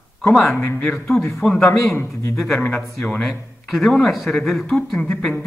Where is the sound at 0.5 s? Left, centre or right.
Left.